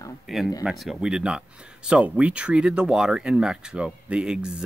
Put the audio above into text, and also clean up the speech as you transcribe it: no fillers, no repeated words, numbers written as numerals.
in Mexico? We did not. So we treated the water in Mexico the exact